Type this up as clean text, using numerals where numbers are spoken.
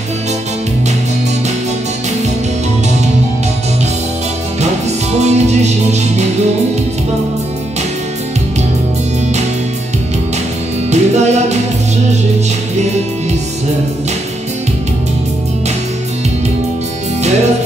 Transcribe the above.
Każdy swoje 10 minut ma, by na jawie przeżyć wielki sen. Teraz.